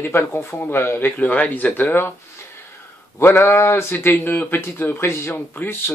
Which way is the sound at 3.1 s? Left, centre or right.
Left.